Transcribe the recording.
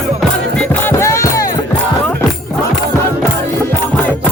পারবি পারে।